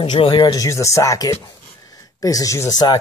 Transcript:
Drill here, I just use the socket. Basically, just use a socket.